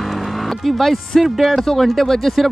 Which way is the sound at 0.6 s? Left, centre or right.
Centre.